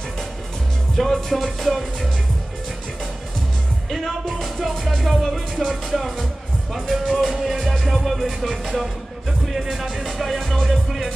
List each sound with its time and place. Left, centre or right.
0.9 s music: centre
3.9 s music: centre